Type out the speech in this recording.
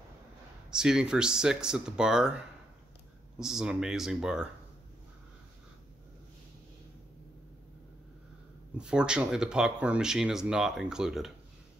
Seating for 6 at the bar. This is an amazing bar. Unfortunately, the popcorn machine is not included.